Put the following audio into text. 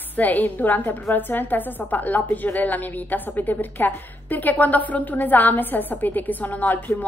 E durante la preparazione del test è stata la peggiore della mia vita, sapete perché? Perché quando affronto un esame, se sapete che sono, no, al primo